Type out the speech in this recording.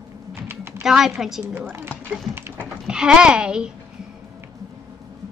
Die punching you up. Hey.